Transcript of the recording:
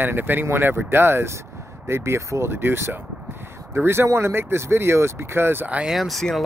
And if anyone ever does, they'd be a fool to do so. The reason I want to make this video is because I am seeing a